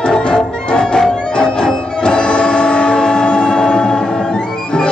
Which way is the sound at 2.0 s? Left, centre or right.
Left.